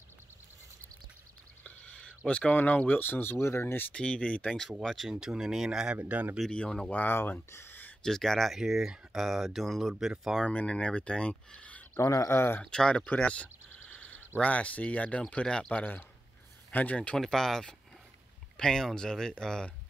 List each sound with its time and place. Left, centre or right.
1.6 s speech: centre; by 3.9 s left
3.9 s speech: centre
4.6 s speech: centre
5.9 s speech: right
6.5 s speech: centre
6.9 s speech: left
8.0 s speech: centre
10.4 s speech: centre
12.0 s speech: left
12.4 s speech: left
12.6 s speech: centre
13.1 s a sound: centre
14.4 s speech: centre
17.2 s speech: centre